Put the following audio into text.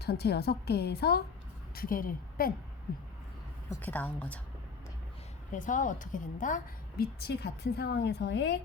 전체 6개에서 2개를 뺀 이렇게 나온 거죠. 네. 그래서 어떻게 된다? 밑이 같은 상황에서의.